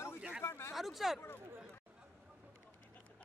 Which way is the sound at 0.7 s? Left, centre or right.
Centre.